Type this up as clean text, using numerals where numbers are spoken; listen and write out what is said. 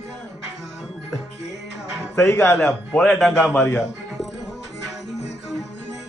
صحیح گل آ، بڑے ڈانگاں ماریاں۔